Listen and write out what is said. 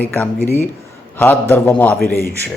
કામગીરી હાથ ધરવામાં આવી રહી છે.